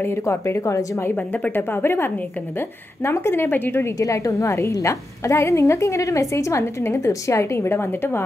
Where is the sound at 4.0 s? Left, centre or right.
Left.